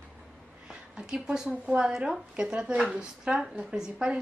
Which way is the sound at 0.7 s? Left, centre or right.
Centre.